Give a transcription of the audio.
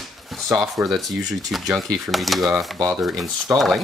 Software that's usually too junky for me to bother installing.